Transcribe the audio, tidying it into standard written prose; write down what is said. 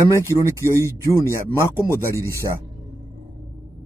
Mekirwo nĩ Kioi Junior makũmũtharirisha.